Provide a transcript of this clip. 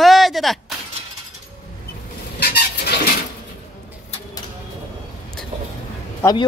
है त्यता। अब यो।